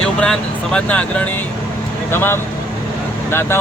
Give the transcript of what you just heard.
એ ઉપરાંત સમાજના અગ્રણી તમામ દાતાઓ.